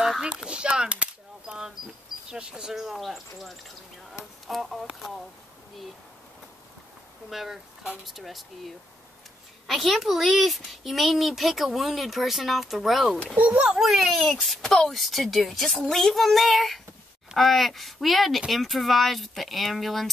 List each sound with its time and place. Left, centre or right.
0.2 s speech: centre
7.2 s speech: centre
13.4 s speech: centre
13.7 s speech: centre